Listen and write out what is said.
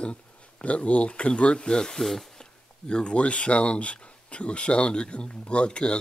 And that will convert that your voice sounds to a sound you can broadcast.